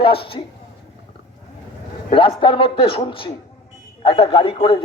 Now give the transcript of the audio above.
আসছি, রাস্তার মধ্যে শুনছি একটা গাড়ি করে।